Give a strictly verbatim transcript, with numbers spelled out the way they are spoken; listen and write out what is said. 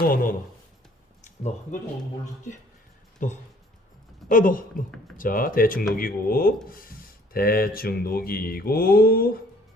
넣어, 넣어, 넣어. 넣어. 이것도 뭘로 샀지? 넣어. 아, 넣어, 넣어. 자, 대충 녹이고, 대충 녹이고.